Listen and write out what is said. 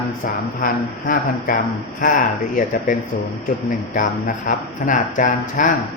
3,000 5,000 กรัม ค่าอ่านละเอียดจะเป็น 0.1 กรัมนะครับ ขนาดจานชั่ง